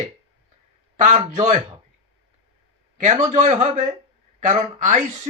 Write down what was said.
তার জয় হবে। কেন জয় হবে? কারণ আইসি।